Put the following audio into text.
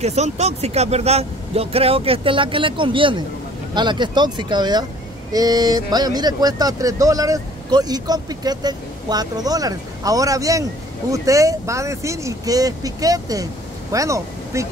Que son tóxicas, ¿verdad? Yo creo que esta es la que le conviene a la que es tóxica, ¿verdad? Vaya, mire, cuesta $3 y con piquete $4. Ahora bien, usted va a decir, ¿y qué es piquete? Bueno,